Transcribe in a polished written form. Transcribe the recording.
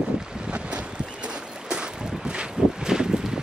(no speech)